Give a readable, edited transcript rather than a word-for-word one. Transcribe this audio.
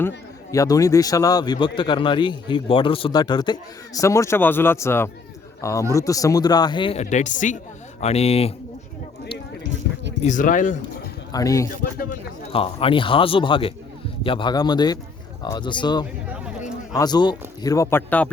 या दोन्ही देशाला विभक्त करणारी ही बॉर्डरसुद्धा ठरते. समोरच्या बाजूलाच मृत समुद्र आहे, डेड सी, आणि इस्रायल. आणि हा जो भाग आहे, या भागामध्ये जसं हा जो हिरवा पट्टा.